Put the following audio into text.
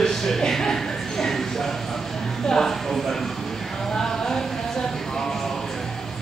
对啊。好啦，我要再补。